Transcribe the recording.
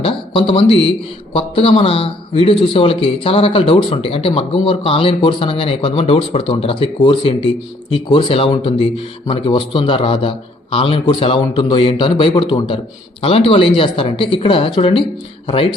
కొంతమంది కొత్తగా మన వీడియో చూసే వాళ్ళకి చాలా రకాల డౌట్స్ ఉంటాయి. అంటే మగ్గం work online course అనగానే కొంతమంది డౌట్స్ పడుతూ ఉంటారు. అసలు ఈ కోర్స్ ఏంటి, ఈ కోర్స్ ఎలా ఉంటుంది, మనకి వస్తుందా రాదా, ఆన్లైన్ కోర్స్ ఎలా ఉంటుందో ఏంటో అని భయపడుతూ ఉంటారు. అలాంటి వాళ్ళు ఏం చేస్తారంటే ఇక్కడ చూడండి, రైట్.